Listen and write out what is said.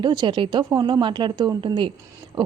చెర్రీతో ఫోన్లో మాట్లాడుతూ ఉంటుంది.